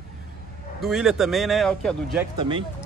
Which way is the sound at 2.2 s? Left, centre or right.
Centre.